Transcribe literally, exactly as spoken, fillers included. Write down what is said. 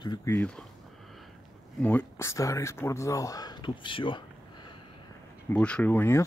Вид. Мой старый спортзал. Тут все. Больше его нет.